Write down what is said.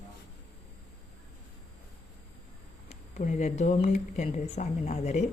புனித டொமினிக் என்ற சாமிநாதரே.